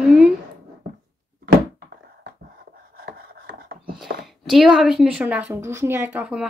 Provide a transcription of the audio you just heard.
Deo habe ich mir schon nach dem Duschen direkt drauf gemacht.